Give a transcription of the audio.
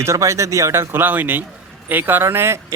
ভিতর পাশে দিয়ে ওটার খোলা হয়নি, এই কারণে।